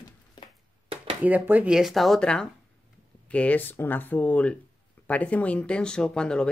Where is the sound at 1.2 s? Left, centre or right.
Right.